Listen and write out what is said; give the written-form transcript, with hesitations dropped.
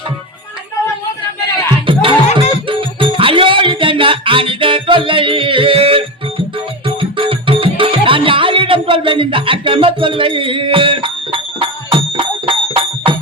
ஐயோ இதென்ன அனித தொல்லை, நான் யாரிடம் சொல்வேன் இந்த அக்கிரம தொல்லை?